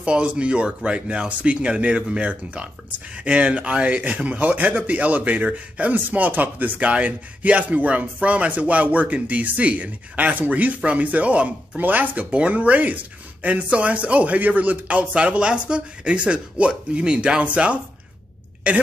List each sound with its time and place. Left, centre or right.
0.0 s a man's voice: right
12.3 s speech: right